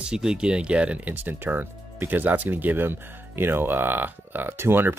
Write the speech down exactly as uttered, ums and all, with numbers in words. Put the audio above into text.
Basically gonna get an instant turn because that's gonna give him, you know, uh, uh, two hundred.